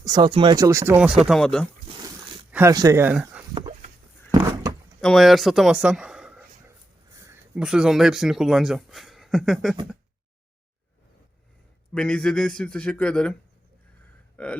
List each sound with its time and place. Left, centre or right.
0.0 s speech: centre
2.5 s speech: centre
3.5 s dog: right
4.3 s a sound: centre
4.9 s speech: centre
11.9 s a man's voice: centre
14.3 s a sound: centre